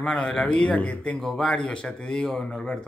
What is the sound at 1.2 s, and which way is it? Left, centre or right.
Speech, centre.